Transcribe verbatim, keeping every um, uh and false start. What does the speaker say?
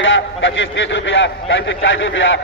पच्चीस तीस रुपया, पैंतीस चालीस रुपया।